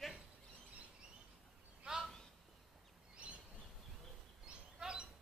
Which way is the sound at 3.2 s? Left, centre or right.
Right.